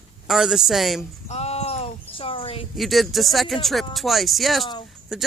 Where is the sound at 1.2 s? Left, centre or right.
Left.